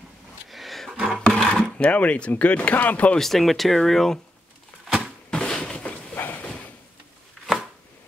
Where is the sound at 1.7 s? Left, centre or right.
Left.